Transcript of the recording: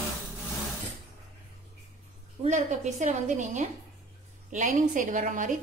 உள்ள இருக்க பிசரை வந்து நீங்கள் லைனிங் சைடு வர்ற மாதிரி.